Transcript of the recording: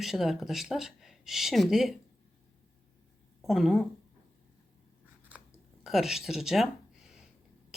Arkadaşlar. Şimdi onu karıştıracağım.